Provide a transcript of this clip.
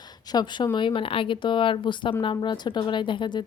সব সময়, মানে আগে তো আর বুঝতাম না, আমরা ছোটোবেলায় দেখা যেত।